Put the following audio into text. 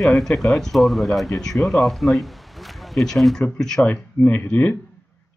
Yani tek araç zor bela geçiyor. Altına geçen Köprüçay Nehri.